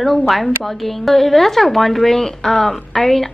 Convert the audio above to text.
Don't know why I'm vlogging. So if you guys are wondering, Irene,